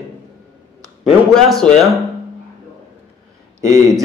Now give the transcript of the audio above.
Men ou wè aswè a, e.